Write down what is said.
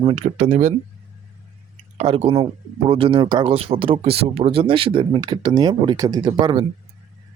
Admit কার্ডটা নেবেন। আর কোনো প্রয়োজনীয় কাগজপত্র কিছু প্রয়োজন নেই, শুধু অ্যাডমিট কার্ডটা নিয়ে পরীক্ষা দিতে পারবেন।